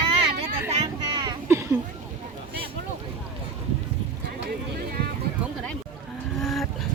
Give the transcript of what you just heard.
เหลือแต่ซ้ำค่ะ